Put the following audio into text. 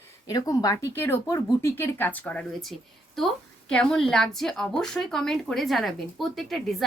এরকম বাটিকের ওপর বুটিকের কাজ করা রয়েছে। তো কেমন লাগছে অবশ্যই কমেন্ট করে জানাবেন। প্রত্যেকটা ডিজাইন।